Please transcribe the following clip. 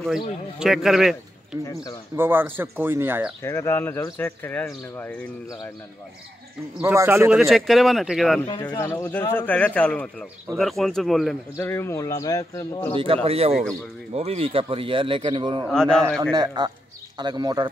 Check करवे? वो से कोई नहीं आया। ठेकेदार ने जरूर चेक कराया, इन लगाए नल वाले। चालू करके चेक करे ना ठेकेदार ने। उधर से करे चालू, मतलब उधर कौन से मोहल्ले में? उधर भी मोहल्ला में तो मतलब बीकापुरी है, वो भी बीकापुरी है, लेकिन वो अलग मोटर।